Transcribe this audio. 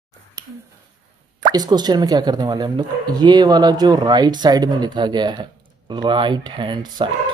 इस क्वेश्चन में क्या करने वाले हैं हम लोग, ये वाला जो राइट साइड में लिखा गया है, right hand side.